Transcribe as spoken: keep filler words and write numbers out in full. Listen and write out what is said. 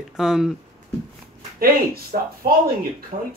Um. Hey, stop falling, you cunt!